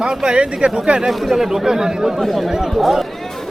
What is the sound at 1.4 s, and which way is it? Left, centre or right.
Speech, centre.